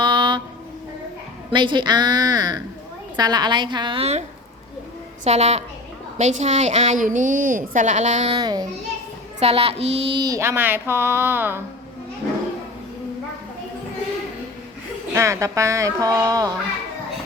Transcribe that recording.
ไม่ใช่อา สระอะไรคะ สระ ไม่ใช่อาอยู่นี่สระอะไร สระอีเอาใหม่พอ ต่อไปพอ